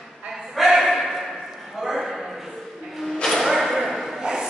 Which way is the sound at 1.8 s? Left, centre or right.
Centre.